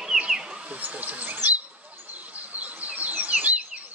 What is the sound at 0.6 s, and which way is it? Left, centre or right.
Speech, right.